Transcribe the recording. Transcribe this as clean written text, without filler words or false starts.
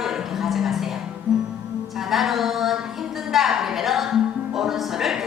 이렇게 가져가세요. 자, 나는 힘든다 그러면은 오른손을.